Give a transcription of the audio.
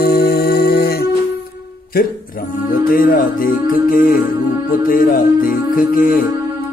फिर रंग तेरा देख के, रूप तेरा देख के।